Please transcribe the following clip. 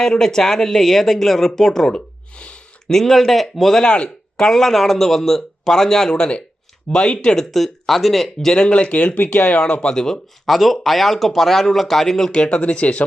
നായരുടെ ചാനലിലെ ഏതെങ്കിലും റിപ്പോർട്ടറോട് നിങ്ങളുടെ മുതലാളി കള്ളനാണെന്ന് വന്ന് പറഞ്ഞാലുടനെ ബൈറ്റെടുത്ത് അതിനെ ജനങ്ങളെ കേൾപ്പിക്കുകയാണോ പതിവ്? അതോ അയാൾക്ക് പറയാനുള്ള കാര്യങ്ങൾ കേട്ടതിന് ശേഷം?